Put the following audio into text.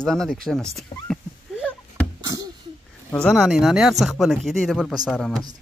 دا نه دی کښېناست. ورځه نانۍ، نانۍ هر څه خپله کوي، دی د بل په ساره ناست.